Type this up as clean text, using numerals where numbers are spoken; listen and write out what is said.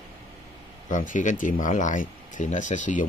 Còn khi các anh chị mở lại thì nó sẽ sử dụng.